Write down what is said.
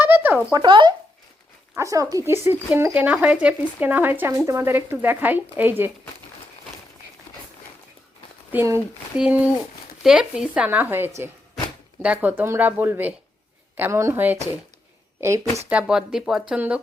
হবে তো পটল। আসো, কি কি সিট কেনা হয়েছে, পিস কেনা হয়েছে, আমি তোমাদের একটু দেখাই। এই যে তিনটে পিস আনা হয়েছে, দেখো তোমরা বলবে কেমন হয়েছে। এই পিসটা বদ্দি পছন্দ।